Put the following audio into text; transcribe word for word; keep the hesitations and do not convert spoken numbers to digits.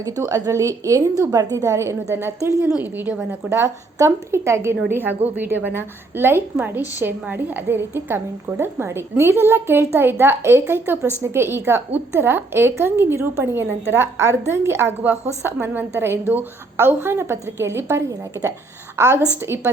ಆಗಿದ್ದು ಅದರಲ್ಲಿ ಏನೆಂದು ಬರೆದಿದ್ದಾರೆ ಅನ್ನೋದನ್ನು ತಿಳಿಯಲು ಈ ವಿಡಿಯೋವನ್ನು ಕೂಡ ಕಂಪ್ಲೀಟ್ ಆಗಿ ನೋಡಿ ಹಾಗೂ ವಿಡಿಯೋವನ್ನು ಲೈಕ್ ಮಾಡಿ, ಶೇರ್ ಮಾಡಿ, ಅದೇ ರೀತಿ ಕಮೆಂಟ್ ಕೂಡ ಮಾಡಿ. ನೀವೆಲ್ಲ ಕೇಳ್ತಾ ಇದ್ದ ಏಕೈಕ ಪ್ರಶ್ನೆಗೆ ಈಗ ಉತ್ತರ. ಏಕಾಂಗಿ ನಿರೂಪಣೆಯ ನಂತರ ಅರ್ಧಾಂಗಿ ಆಗುವ ಹೊಸ ಮನ್ವಂತರ ಎಂದು ಆಹ್ವಾನ ಪತ್ರಿಕೆಯಲ್ಲಿ ಬರೆಯಲಾಗಿದೆ. ಆಗಸ್ಟ್.